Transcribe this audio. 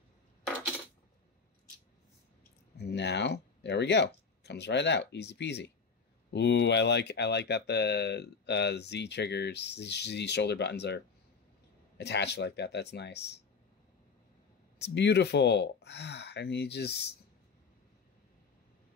And now, there we go. Comes right out. Easy peasy. Ooh, I like that the Z triggers, Z shoulder buttons are attached like that. That's nice. It's beautiful. I mean, just...